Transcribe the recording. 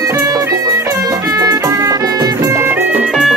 (no speech)